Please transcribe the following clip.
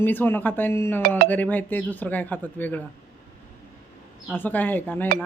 तुम्ही सोनं खाताय आणि गरीब आहेत ते दुसरं काय खातात वेगळं, असं काय आहे का? नाही ना.